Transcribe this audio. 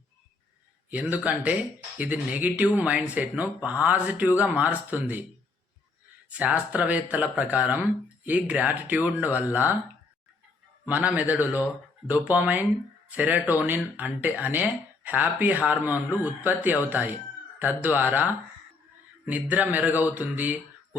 ఎందుకంటే ఇది negative mind సెట్ను పాజిటివ్గా మారుస్తుంది. శాస్త్రవేత్తల ప్రకారం ఈ గ్రాటిట్యూడ్ వల్ల మన మెదడులో డోపమైన్, సెరటోనిన్ అనే హ్యాపీ హార్మోన్లు ఉత్పత్తి అవుతాయి. తద్వారా నిద్ర మెరుగవుతుంది.